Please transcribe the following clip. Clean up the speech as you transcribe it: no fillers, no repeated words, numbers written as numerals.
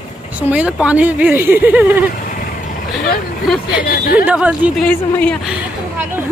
सुमैया तो पानी भी पी रही है। डबल जीत गई सुमैया।